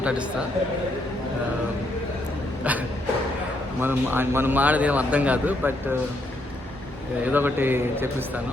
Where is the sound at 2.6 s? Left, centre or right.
Centre.